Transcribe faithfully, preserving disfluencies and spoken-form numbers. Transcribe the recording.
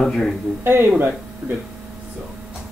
Drinking. Hey, we're back. We're good. So.